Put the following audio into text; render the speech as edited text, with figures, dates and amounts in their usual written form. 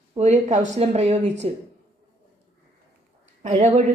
ഒരു കൗശലം പ്രയോഗിച്ചു. അഴകൊഴു.